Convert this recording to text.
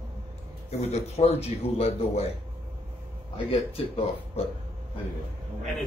It was the clergy who led the way. I get ticked off, but anyway. And